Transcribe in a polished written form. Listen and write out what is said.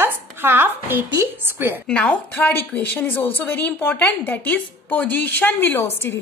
Half at square. Now third equation is also very important, that is position velocity.